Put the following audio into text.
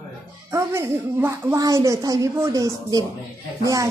เออเป็น why the Thai people they are.